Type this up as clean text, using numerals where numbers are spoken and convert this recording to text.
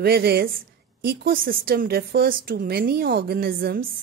Whereas ecosystem refers to many organisms.